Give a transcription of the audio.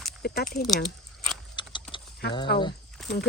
ไปตัดเฮ็ดหยัง หักเอา